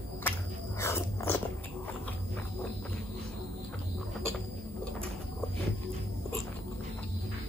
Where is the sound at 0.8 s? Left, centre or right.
Centre.